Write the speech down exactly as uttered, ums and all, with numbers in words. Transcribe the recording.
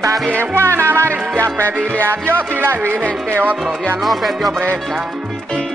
Está bien, Juana María, pedile a Dios y la Virgen que otro día no se te ofrezca.